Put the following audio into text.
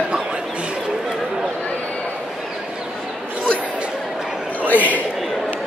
Uy. Uy.